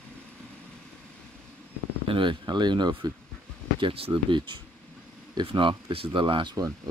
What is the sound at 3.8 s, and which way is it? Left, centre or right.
Speech, right.